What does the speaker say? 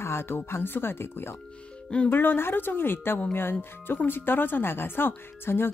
닿아도 방수가 되고요. 물론 하루 종일 있다 보면 조금씩 떨어져 나가서 저녁.